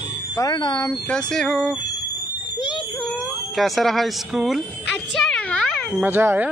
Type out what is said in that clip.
प्रणाम, कैसे हो? ठीक हूँ। कैसा रहा स्कूल? अच्छा रहा। मजा आया?